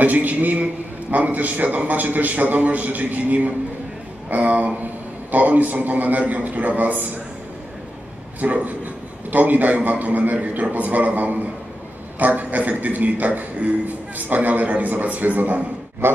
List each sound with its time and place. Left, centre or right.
0.0 s a man's voice: right
8.4 s a man's voice: right
16.0 s a sound: right